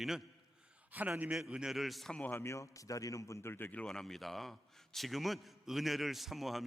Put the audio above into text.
우리는 하나님의 은혜를 사모하며 기다리는 분들 되기를 원합니다. 지금은 은혜를 사모하며.